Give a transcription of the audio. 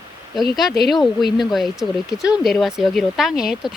여기가 내려오고 있는 거예요. 이쪽으로 이렇게 쭉 내려와서 여기로 땅에 또.